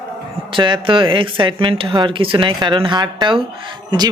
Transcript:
তো এত এক্সাইটমেন্ট হওয়ার কিছু নাই, কারণ হাড়টাও।